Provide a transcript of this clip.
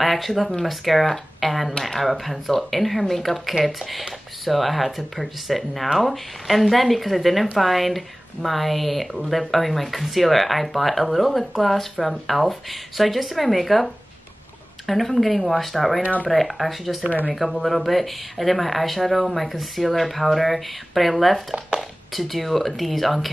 I actually left my mascara and my eyebrow pencil in her makeup kit, so I had to purchase it now. And then because I didn't find my concealer, I bought a little lip gloss from e.l.f. So I just did my makeup. I don't know if I'm getting washed out right now, but I actually just did my makeup a little bit. I did my eyeshadow, my concealer, powder, but I left to do these on camera.